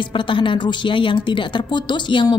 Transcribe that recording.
Pertahanan Rusia yang tidak terputus yang